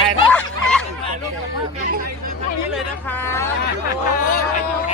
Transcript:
นี่เลยนะคะ